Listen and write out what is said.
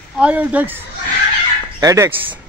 Iodex. एडेक्स।